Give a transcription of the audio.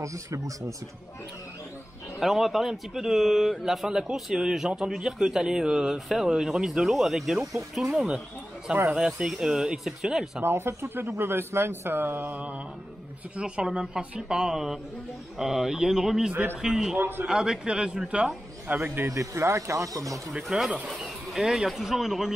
Juste les bouchons, c'est tout. Alors on va parler un petit peu de la fin de la course. J'ai entendu dire que tu allais faire une remise de lots avec des lots pour tout le monde. Ça me paraît assez exceptionnel, ça. Bah, en fait, toutes les WS Lines, ça, c'est toujours sur le même principe, hein. Il y a une remise des prix avec les résultats, avec des plaques, hein, comme dans tous les clubs. Et il y a toujours une remise.